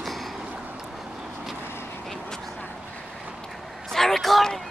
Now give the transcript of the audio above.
Stop recording.